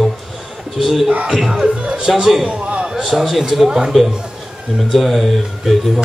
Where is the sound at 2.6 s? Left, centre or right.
Right.